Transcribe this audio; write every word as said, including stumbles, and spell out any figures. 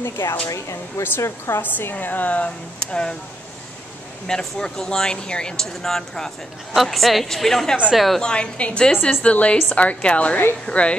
The gallery, and we're sort of crossing um, a metaphorical line here into the nonprofit Okay. aspect. We don't have a So line painted. This is the Lace Art Gallery, right?